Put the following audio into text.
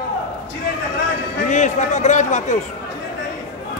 Tira ele da grade. Isso, vai pra grade, Matheus. Tira ele daí.